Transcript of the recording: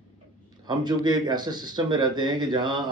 हम चूँकि एक ऐसे सिस्टम में रहते हैं कि जहां।